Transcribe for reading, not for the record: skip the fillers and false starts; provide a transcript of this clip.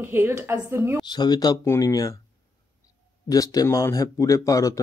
Hailed as the new Savita Punia, جس تے مان ہے پورے بھارت۔